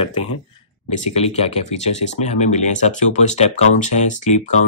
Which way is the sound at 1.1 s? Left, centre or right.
Centre.